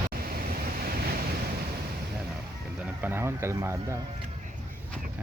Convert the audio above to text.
Ayan, oh. Ganda ng panahon, kalmada, oh.